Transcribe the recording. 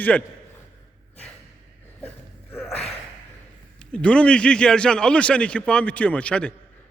Güzel. Durum 2-2 Ercan. Alırsan 2 puan bitiyor maç. Hadi.